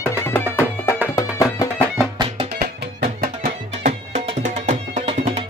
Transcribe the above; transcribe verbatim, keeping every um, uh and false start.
(no speech)